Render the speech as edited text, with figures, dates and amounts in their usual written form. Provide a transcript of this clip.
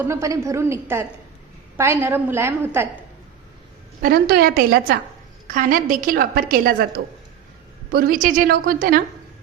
पूर्णपणे भरून निघतात, पाय नरम मुलायम होतात. परंतु या तेलाचा खाण्यात देखील वापर केला जातो. पूर्वीचे जे लोक होते ना.